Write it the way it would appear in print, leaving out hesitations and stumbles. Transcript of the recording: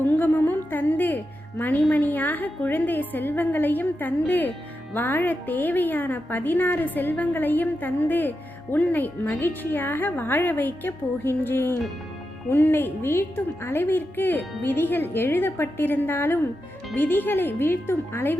குங்குமமும் தந்து மணிமணியாக குழந்தை செல்வங்களையும் தந்து வாழ தேவையான 16 செல்வங்களையும் தந்து உன்னை மகிழ்ச்சியாக வாழ வைக்கப் போகின்றேன். உன்னை வீழ்த்தும் அளவிற்கு விதிகள் எழுதப்பட்டிருந்தாலும் விதிகளை வீழ்த்தும் அளவிற்கு.